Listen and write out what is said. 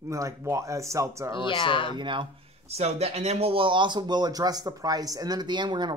Like seltzer or soda, you know? So that, and then we'll address the price. And then at the end, we're going to